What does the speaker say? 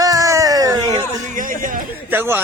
ย จังหวะ